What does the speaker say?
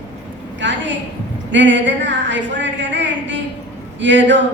కానీ నేను ఏదైనా ఐఫోన్ అడిగానే ఏంటి? ఏదో.